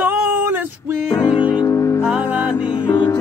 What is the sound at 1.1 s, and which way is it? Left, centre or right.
Music, left.